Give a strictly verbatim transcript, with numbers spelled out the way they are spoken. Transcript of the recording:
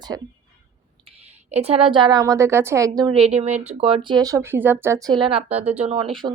এছাড়া যারা আমাদের কাছে একদম রেডিমেড গর্জিয়াস সব হিজাব চাচ্ছিলেন, আপনাদের জন্য অনেক সুন্দর।